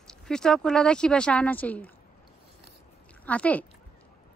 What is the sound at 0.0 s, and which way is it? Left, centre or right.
Speech, centre.